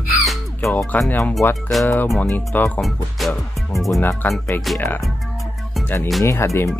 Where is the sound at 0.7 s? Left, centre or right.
Centre.